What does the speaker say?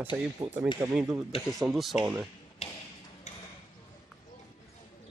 Sair um pouco também da questão do sol, né?